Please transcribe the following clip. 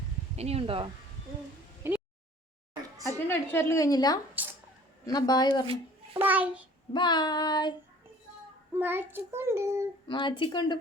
ഇനിയുണ്ടോ? ഇനി അച്ഛന്റെ അടിച്ചാരൽ കഴിഞ്ഞില്ല. എന്നാ ബായ് പറഞ്ഞു. ബൈ. ബായ്. മാറ്റിക്കൊണ്ട്. മാറ്റിക്കൊണ്ട്.